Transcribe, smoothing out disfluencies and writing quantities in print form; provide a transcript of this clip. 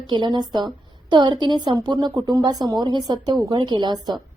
केलं नसतं तर तिने संपूर्ण कुटुंबासमोर हे सत्य उघड केलं असतं.